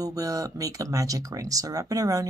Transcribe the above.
Will make a magic ring. So wrap it around.